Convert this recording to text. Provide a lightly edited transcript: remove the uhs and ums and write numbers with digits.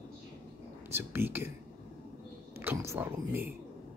It's a beacon. Come follow me.